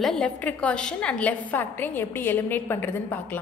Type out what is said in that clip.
Left recursion and left factoring எப்படி eliminate பண்ணுறதுன்னு பார்க்கலாம்.